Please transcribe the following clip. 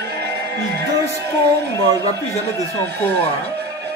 Il danse comme il ne va plus jamais danser encore. Hein.